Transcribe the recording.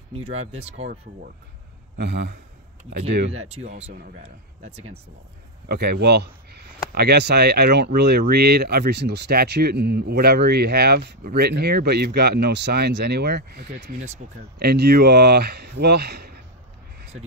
And you drive this car for work. Uh-huh. You can't do that too also in Arvada. That's against the law. Okay, well, I guess I don't really read every single statute and whatever you have written here, but you've got no signs anywhere. Okay, it's municipal code. And you, well... So do